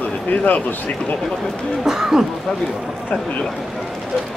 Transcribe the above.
フェードアウトしていこう。削除。削除。